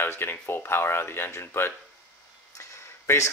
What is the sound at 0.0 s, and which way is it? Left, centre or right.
Speech, left.